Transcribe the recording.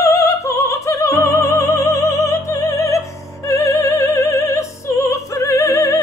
Incontrate e soffrite.